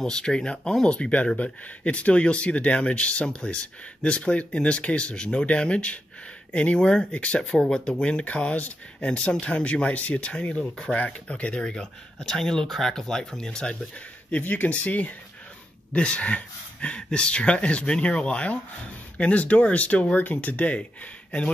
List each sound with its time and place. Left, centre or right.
0.0 s speech: centre
7.4 s speech: centre
8.0 s speech: left
11.6 s speech: centre
14.3 s speech: left